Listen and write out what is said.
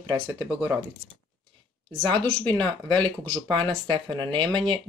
Presvete Bogorodice. Zadužbina velikog župana Stefana Nemanje.